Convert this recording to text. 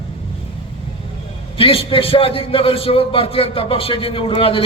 30 पेक्षा अधिक नगरसेवक भारतीय जनता पक्षाचे निवडून आलेले.